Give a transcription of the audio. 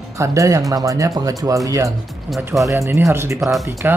Ada yang namanya pengecualian. Pengecualian ini harus diperhatikan.